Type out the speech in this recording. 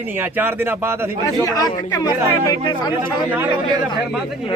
نہیں آ۔ 4 دناں بعد اسیں ویڈیو اک کے مردے بیٹھے، سانوں چھاں نہیں۔ فیر بس جی۔